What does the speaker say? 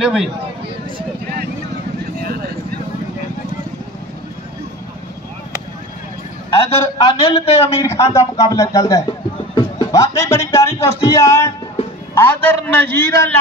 भाई। इधर अनिल ते अमीर खान का मुकाबला चलता है। वाकई बड़ी प्यारी कुश्ती है। आदर नजीर।